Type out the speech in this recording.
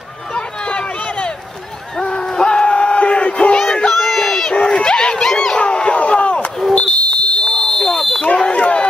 Get it, Corey! Get it, Corey! Get it! Get the ball! Good job, Corey!